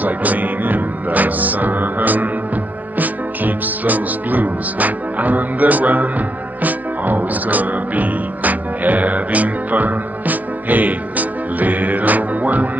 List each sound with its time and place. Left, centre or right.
0.0 s music: right